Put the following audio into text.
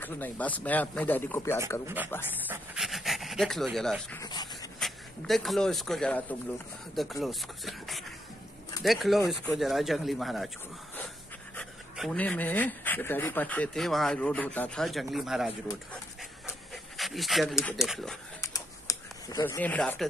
लो नहीं, बस मैं अपने डैडी को प्यार करूंगा बस। देख लो जरा इसको, देख लो इसको जरा, तुम लोग देख लो इसको जरा, देख लो इसको जरा, जंगली महाराज को। पुणे में जब डैडी पढ़ते थे वहाँ रोड होता था जंगली महाराज रोड। इस जंगली को देख लो, it was named after.